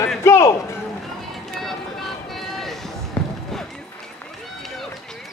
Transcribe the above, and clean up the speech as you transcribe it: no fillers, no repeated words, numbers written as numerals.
Let's go!